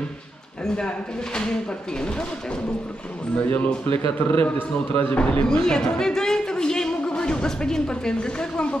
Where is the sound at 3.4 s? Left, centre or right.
Left.